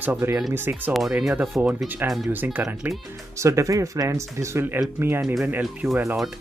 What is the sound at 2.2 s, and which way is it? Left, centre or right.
Speech, right.